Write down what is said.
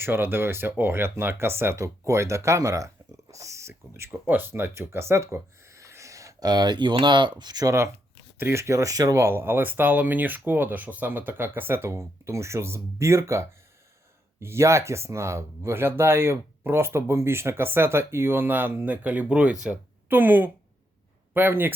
Вчора дивився огляд на касету Койда Камера. Секундочку, ось на цю касетку. І вона вчора трішки розчарувала, але стало мені шкода, що саме така касета, тому що збірка якісна, виглядає просто бомбічна касета, і вона не калібрується. Тому певні